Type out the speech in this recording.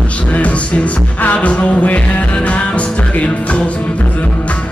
Sunshine since I don't know when. I'm stuck in Folsom Prison.